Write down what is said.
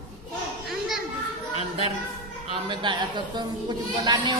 अंदर। अंदर आमेदा तो तुम कुछ बोला नहीं।